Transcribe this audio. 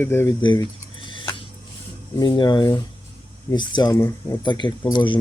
9, 9. Міняю місцями, отак як положено.